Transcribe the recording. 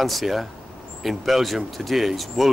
Fancier in Belgium today is world.